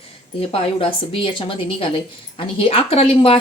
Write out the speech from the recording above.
तर हे पहा, एवढं असं बी याच्यामध्ये निघालंय आणि हे 11 लिंब.